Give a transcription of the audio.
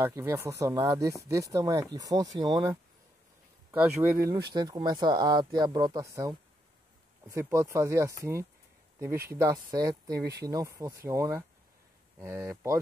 Que venha funcionar. Desse tamanho aqui funciona. O cajueiro ele no instante começa a ter a brotação. Você pode fazer assim. Tem vezes que dá certo, tem vezes que não funciona. Pode.